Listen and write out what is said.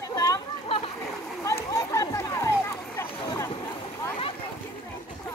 Tam.